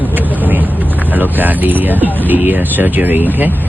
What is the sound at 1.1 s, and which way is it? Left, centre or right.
Speech, right.